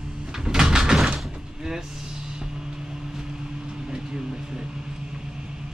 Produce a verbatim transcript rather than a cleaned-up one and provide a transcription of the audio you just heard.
Like this. What did I do with it?